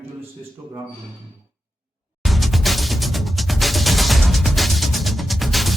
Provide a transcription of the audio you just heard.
অঞ্চলের শ্রেষ্ঠ গ্রাম গড়ে তুলব।